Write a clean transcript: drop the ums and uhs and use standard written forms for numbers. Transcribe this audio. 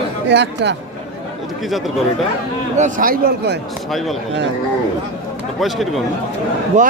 একটা। এটা কি জাতের গরু এটা? এটা সাইবল কয়। সাইবাল বলে। এটা বয়স কিরকম? বয়স।